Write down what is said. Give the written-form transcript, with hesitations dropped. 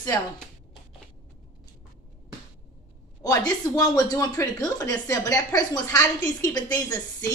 Or this one was doing pretty good for themselves, but that person was hiding things, keeping things a